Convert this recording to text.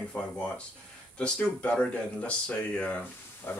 25 watts. That's still better than, let's say, I